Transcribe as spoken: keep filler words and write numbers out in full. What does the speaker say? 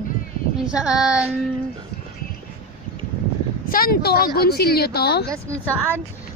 Kung saan... Saan to? Agoncillo to? Batangas, kung saan.